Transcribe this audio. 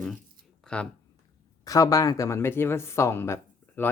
ครับ เข้าบ้างแต่มันไม่ที่ว่าส่องแบบ